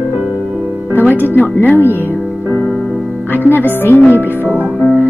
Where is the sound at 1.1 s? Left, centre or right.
Left.